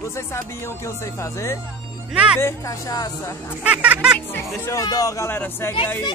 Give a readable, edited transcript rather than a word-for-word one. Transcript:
Vocês sabiam o que eu sei fazer? Nada. Beber cachaça. Deixa eu dar, galera, segue aí.